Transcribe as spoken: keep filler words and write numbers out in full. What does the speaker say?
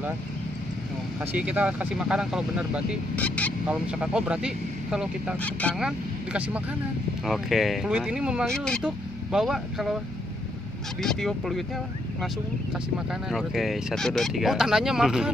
Oh, kasih kita kasih makanan kalau benar berarti kalau misalkan oh berarti kalau kita ke tangan dikasih makanan. Oke. Peluit ini memanggil untuk bawa, kalau ditiup peluitnya langsung kasih makanan. Oke, satu dua tiga. Oh, tandanya makan.